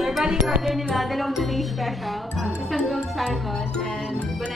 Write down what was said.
Bali, order nila, dalawang today's special, isang grilled salmon, and banana.